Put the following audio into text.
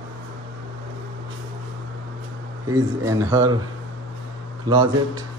His and her closet.